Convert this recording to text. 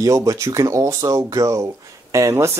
But you can also go and let's